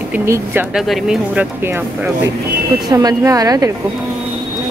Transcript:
इतनी ज़्यादा गर्मी हो रखी है यहाँ पर अभी। कुछ समझ में आ रहा है तेरे को?